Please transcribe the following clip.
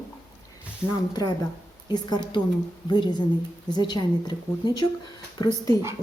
Нам треба із картону вирізаний звичайний трикутничок, простий.